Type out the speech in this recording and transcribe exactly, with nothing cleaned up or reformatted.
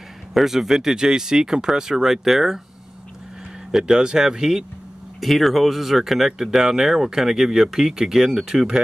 There's a vintage A C compressor right there. It does have heat. Heater hoses are connected down there. We'll kind of give you a peek. Again, the tube